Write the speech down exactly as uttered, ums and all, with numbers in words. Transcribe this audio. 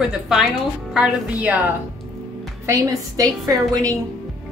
For the final part of the uh, famous state fair winning.